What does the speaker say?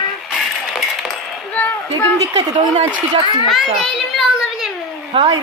Begüm dikkat et, oyundan çıkacaksın yoksa. Ben de elimle alabilir miyim? Hayır.